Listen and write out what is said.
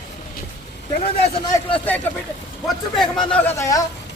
తెలుగుదేశం నాయకులు వస్తే ఇట్లా పెట్టి బొచ్చు బీకమన్నావు కదయా.